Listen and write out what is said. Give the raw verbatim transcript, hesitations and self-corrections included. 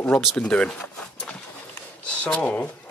Rob's been doing. So,